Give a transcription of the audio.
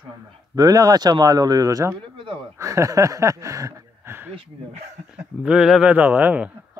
Şu anda. Böyle kaça mal oluyor hocam? Böyle bedava. 5 milyar. Böyle bedava değil mi?